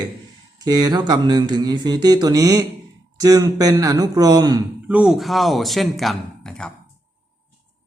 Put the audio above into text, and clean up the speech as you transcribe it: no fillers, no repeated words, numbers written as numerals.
k เท่ากับ 1 ถึง infinity ตัวนี้จึงเป็นอนุกรมลู่เข้าเช่นกันนะครับ